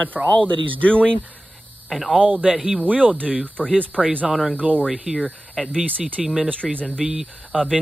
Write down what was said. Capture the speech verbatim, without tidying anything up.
For all that He's doing and all that He will do for His praise, honor, and glory here at V C T Ministries and V uh,